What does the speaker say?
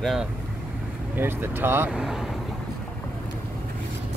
Now, here's the top.